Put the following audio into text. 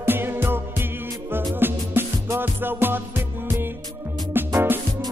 Fear no evil, 'cause thou art with me.